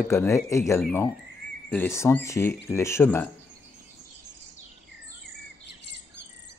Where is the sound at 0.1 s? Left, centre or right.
Centre.